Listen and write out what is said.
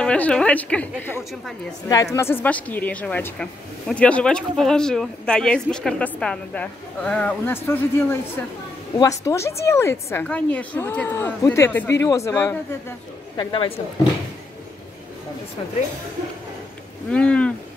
Жвачка. Это очень полезно. Да, это у нас из Башкирии жвачка. Вот я жвачку положила. Да, я из Башкортостана, да. У нас тоже делается. У вас тоже делается? Конечно, вот это. Вот это березовая. Да. Так, давайте. Посмотри.